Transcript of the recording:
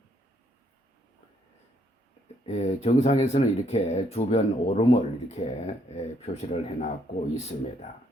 정상에서는 이렇게 주변 오름을 이렇게 표시를 해놨고 있습니다.